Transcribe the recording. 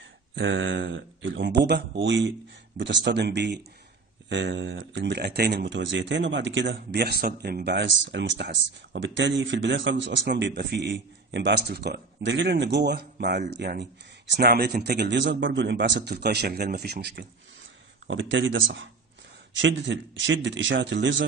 الأنبوبة وبتصطدم ب المرآتين المتوازيتين، وبعد كده بيحصل انبعاث المستحث، وبالتالي في البداية خالص أصلا بيبقى فيه إيه؟ انبعاث تلقائي. ده غير إن جوه مع يعني أثناء عملية إنتاج الليزر برضو الانبعاث التلقائي شغال مفيش مشكلة، وبالتالي ده صح. شدة إشعة الليزر.